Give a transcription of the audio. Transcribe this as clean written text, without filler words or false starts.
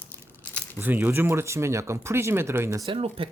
무슨 요즘으로 치면 약간 프리즘에 들어있는 셀로팩.